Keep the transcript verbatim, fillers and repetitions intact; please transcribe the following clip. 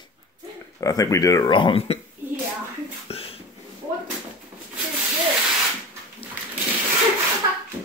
I think we did it wrong. Yeah. What is this?